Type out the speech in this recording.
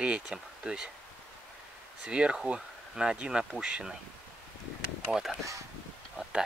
Третьим, то есть сверху на один опущенный. Вот он. Вот так.